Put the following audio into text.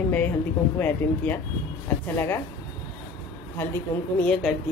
मैं हल्दी कुमकुम अटेंड किया, अच्छा लगा। हल्दी कुमकुम ये कर दिया।